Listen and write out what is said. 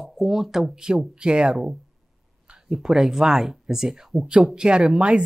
Conta o que eu quero e por aí vai. Quer dizer, o que eu quero é mais